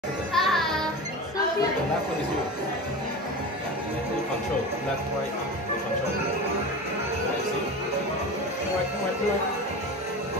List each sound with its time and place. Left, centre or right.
0.3 s music: centre